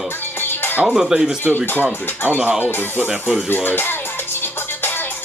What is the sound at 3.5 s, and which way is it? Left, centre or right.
Music, left.